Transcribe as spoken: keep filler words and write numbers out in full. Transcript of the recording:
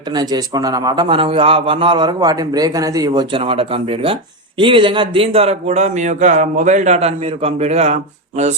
అనేది చేసుకోండి అనమాట. మనం ఆ వన్ అవర్ వరకు వాటిని బ్రేక్ అనేది ఇవ్వచ్చు అనమాట కంప్లీట్ గా. ఈ విధంగా దీని ద్వారా కూడా మీ యొక్క మొబైల్ డేటాని మీరు కంప్లీట్ గా.